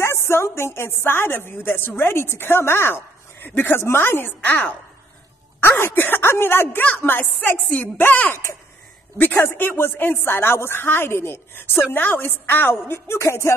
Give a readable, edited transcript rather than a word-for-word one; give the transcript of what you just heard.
There's something inside of you that's ready to come out, because mine is out. I mean, I got my sexy back because it was inside. I was hiding it. So now it's out. You can't tell.